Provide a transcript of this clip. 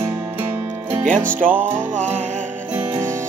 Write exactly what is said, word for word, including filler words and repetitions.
Against all odds.